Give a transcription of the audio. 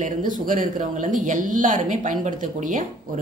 இருந்து சுகர் இருக்கிறவங்கலேருந்து எல்லாருமே பயன்படுத்தக்கூடிய ஒரு.